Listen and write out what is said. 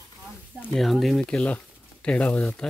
ये आंधी में केला टेढ़ा हो जाता है।